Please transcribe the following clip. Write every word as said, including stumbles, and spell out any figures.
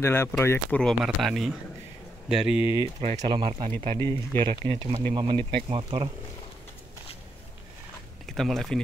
Adalah proyek Purwomartani. Dari proyek Salomartani tadi jaraknya cuma lima menit naik motor. Kita mulai finish.